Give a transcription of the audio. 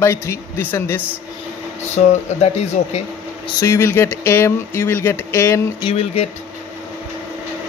By 3, this and this, so that is okay. So you will get m, you will get n, you will get.